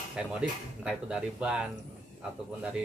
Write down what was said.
Saya modif, entah itu dari ban ataupun dari